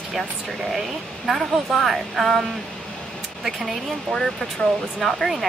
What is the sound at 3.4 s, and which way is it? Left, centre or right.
Speech, centre.